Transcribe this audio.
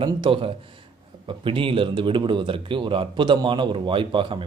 தொகை பிணியிலிருந்து விடுபடுவதற்கு ஒரு அற்புதமான ஒரு வாய்ப்பாக அமையும்.